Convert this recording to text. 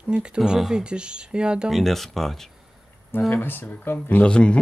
Niektórzy, widzisz, jadą. Idę spać. No, chyba się wykąpiesz. No.